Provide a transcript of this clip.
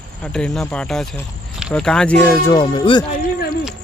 આ ટ્રેનના પાટા છે. હવે કાં જઈએ જો અમે.